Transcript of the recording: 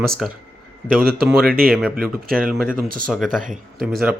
नमस्कार, देवदत्त मोरे DM आपल्या YouTube चॅनलमध्ये तुमचं स्वागत आहे. तुम्ही जर